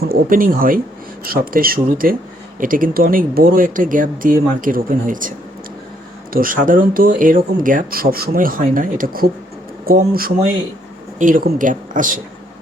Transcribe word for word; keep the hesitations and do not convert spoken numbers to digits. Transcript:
Opening হয় সপ্তাহের শুরুতে, এটা কিন্তু অনেক বড় একটা গ্যাপ দিয়ে মার্কেট ওপেন হয়েছে। তো সাধারণত এরকম গ্যাপ সবসময় হয় না, এটা খুব কম সময়ে এইরকম গ্যাপ আসে।